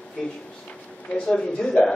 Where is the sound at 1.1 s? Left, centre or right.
Centre.